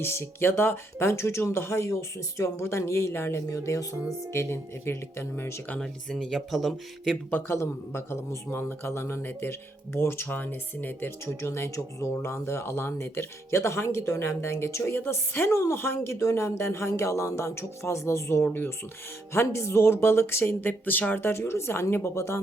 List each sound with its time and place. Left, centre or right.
0.0 s speech: left
5.8 s speech: centre
7.3 s speech: left
11.3 s speech: left